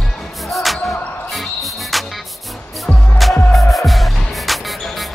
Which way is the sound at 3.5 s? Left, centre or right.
Centre.